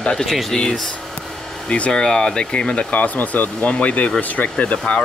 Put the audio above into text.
About to change these. These are, they came in the Cosmo, so one way they restricted the power.